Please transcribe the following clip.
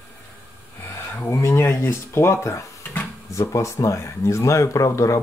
У меня есть плата запасная. Не знаю, правда,